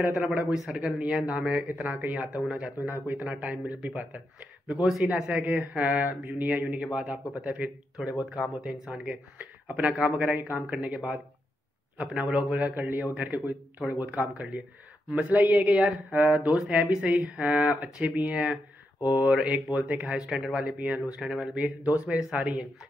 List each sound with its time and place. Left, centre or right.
0.2 s speech: right
4.8 s speech: centre
5.4 s speech: right
12.5 s speech: right
18.9 s mantra: left
19.2 s speech: centre
20.7 s speech: right
21.0 s speech: centre